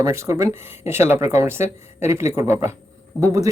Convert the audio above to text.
Comments করবেন, ইনশাল্লাহ আপনার কমেন্টসের রিপ্লাই করবো আমরা। বুবুদের।